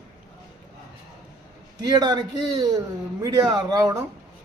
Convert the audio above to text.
తీయడానికి మీడియా రావడం.